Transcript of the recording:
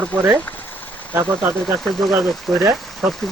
পরে তারপর তাদের কাছে যোগাযোগ করে সব কিছু।